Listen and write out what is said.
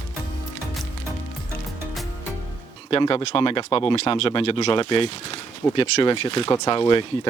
Pianka wyszła mega słabo, myślałem, że będzie dużo lepiej. Upieprzyłem się tylko cały i.